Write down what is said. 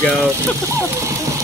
Go.